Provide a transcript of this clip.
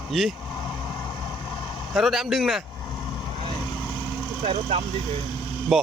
ยี ให้รถดำดึงนะ ใส่รถดำเฉย บ่